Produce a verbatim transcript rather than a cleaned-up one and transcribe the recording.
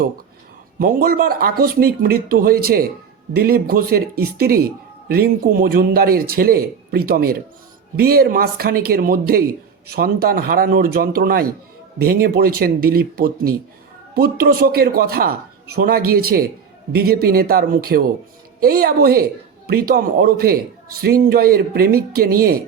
মঙ্গলবার আকস্মিক মৃত্যু হয়েছে দিলীপ ঘোষের স্ত্রী রিঙ্কু মজুমদারের ছেলে প্রীতমের। বিয়ের মাসখানেকের মধ্যেই সন্তান হারানোর যন্ত্রণায় ভেঙে পড়েছেন দিলীপ পত্নী। পুত্র শোকের কথা শোনা গিয়েছে বিজেপি নেতার মুখেও। এই আবহে প্রীতম ওরফে সৃঞ্জয়ের প্রেমিককে নিয়ে।